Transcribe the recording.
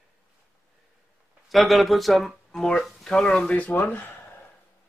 So I'm gonna put some more color on this one.